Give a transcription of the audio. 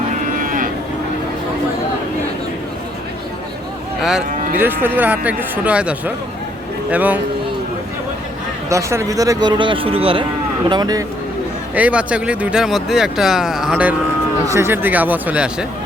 আর বৃহস্পতিবার হাটটা একটু ছোটো হয় দর্শক, এবং 10টার ভিতরে গরু ঢোকা শুরু করে। মোটামুটি এই বাচ্চাগুলি 2টার মধ্যেই একটা হাটের শেষের দিকে আবহাওয়া চলে আসে।